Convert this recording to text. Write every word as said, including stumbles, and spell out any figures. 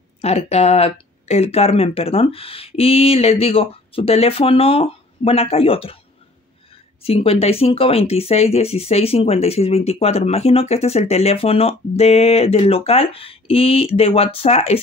Arca, El Carmen, perdón. Y les digo, su teléfono, bueno, acá hay otro. cincuenta y cinco, veintiséis, dieciséis, cincuenta y seis, veinticuatro. Imagino que este es el teléfono de, del local y de WhatsApp es